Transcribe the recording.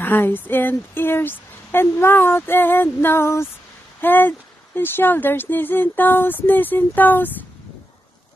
Eyes and ears and mouth and nose, head and shoulders, knees and toes, knees and toes.